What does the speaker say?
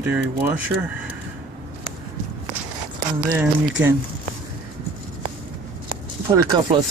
Secondary washer, and then you can put a couple of